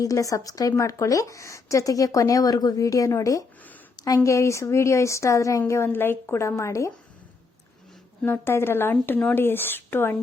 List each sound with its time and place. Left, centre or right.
0.0 s speech: left
5.9 s speech: left
8.2 s speech: left